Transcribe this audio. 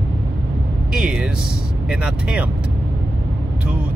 is an attempt to